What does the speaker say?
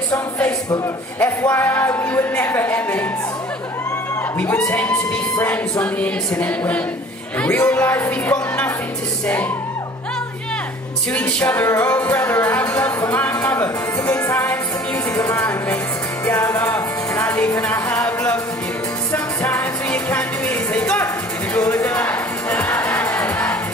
On Facebook, FYI, we were never mates. We pretend to be friends on the internet when in real life we've got nothing to say to each other. Oh brother, I have love for my mother, for good times, for music and my mates. Yeah, I laugh and I live and I have love for you. Sometimes all you can do is say, God, and it goes like.